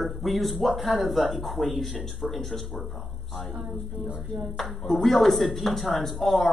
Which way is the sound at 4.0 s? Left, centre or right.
Left.